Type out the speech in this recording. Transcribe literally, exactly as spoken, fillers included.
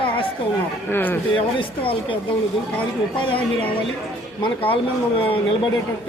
ఆశతో ఉన్నారు. అంటే ఎవరిస్తే వాళ్ళకి ఇద్దాం అనేది కాదు, ఉపాధి హామీ రావాలి, మన కాళ్ళ మీద మనం నిలబడేటట్టు.